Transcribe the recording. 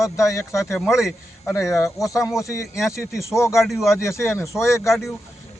બધા એકસાથે મળી અને ઓછામાં ઓછી 80થી 100 ગાડીઓ આજે છે અને 101 ગાડીઓ.